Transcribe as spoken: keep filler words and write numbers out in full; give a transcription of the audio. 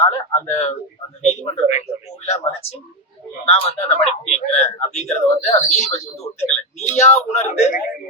அந்த அந்த நீதிமன்றத்தை வந்து கோவிலா மதிச்சு நான் வந்து அந்த மன்னிப்பு கேட்கிறேன் அப்படிங்கறத வந்து அந்த நீதிபதி வந்து ஒத்துக்கல. நீயா உணர்ந்து.